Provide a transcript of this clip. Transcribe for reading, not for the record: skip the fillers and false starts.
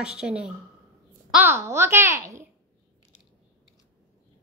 Questioning. Oh, okay.